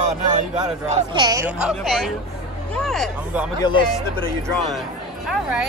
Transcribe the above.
Now you gotta draw something. Okay. Yes. I'm gonna get a little snippet of you drawing. All right.